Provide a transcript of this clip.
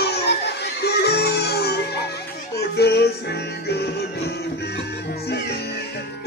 Tolong! Ada serigala di sini.